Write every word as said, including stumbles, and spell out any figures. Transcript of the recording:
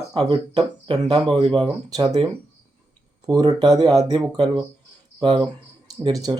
അവിട്ടം രണ്ടാം പകുതി ഭാഗം, ചതയം പൂരുരുട്ടാതി ആദ്യ മുക്കാൽ ഭാഗം ജനിച്ചവർ.